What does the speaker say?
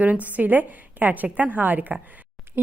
Görüntüsüyle gerçekten harika.